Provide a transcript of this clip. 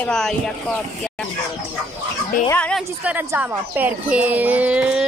Voglia coppia. Però non ci scoraggiamo perché.